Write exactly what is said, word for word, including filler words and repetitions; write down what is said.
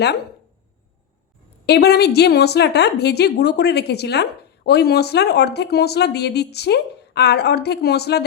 এবার আমি যে মশলাটা ভেজে গুঁড়ো করে রেখেছিলাম ওই মশলার অর্ধেক মশলা দিয়ে দিচ্ছি, আর অর্ধেক মশলা।